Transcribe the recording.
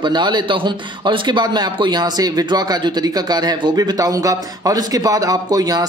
बना लेता हूं और उसके बाद मैं आपको यहां से विड्रॉ का जो तरीकाकार है वो भी बताऊंगा और उसके बाद आपको यहां।